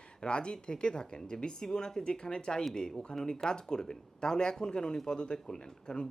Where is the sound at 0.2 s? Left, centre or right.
Left.